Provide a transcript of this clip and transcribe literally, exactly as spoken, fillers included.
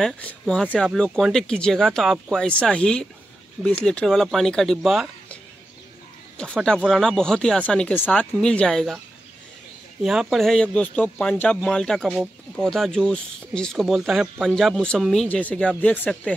वहाँ से आप लोग कांटेक्ट कीजिएगा तो आपको ऐसा ही बीस लीटर वाला पानी का डिब्बा फटा पुराना बहुत ही आसानी के साथ मिल जाएगा। यहाँ पर है एक दोस्तों पंजाब माल्टा का पौधा जो जिसको बोलता है पंजाब मौसमी, जैसे कि आप देख सकते हैं।